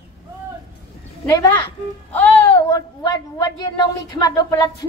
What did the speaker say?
Neibhah, oh, wa jied nongmihkhmat do palat.